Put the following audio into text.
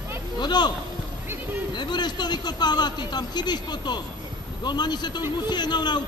Dodo, nebudeš to vykopávat ty, tam chybíš potom. Golmani se to už musí jednou naučit.